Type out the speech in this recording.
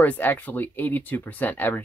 Is actually 82% average.